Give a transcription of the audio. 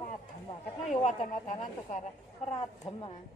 Adem ah. Ketno ya wadan-wadanan tuh karek. Ora adem ah.